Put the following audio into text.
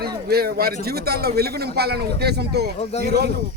వారి జీవితాల్లో వెలుగు నింపాలన్న ఉద్దేశంతో ఈరోజు.